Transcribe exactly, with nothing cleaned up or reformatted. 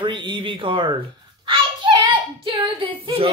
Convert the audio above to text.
Every Eevee card. I can't do this.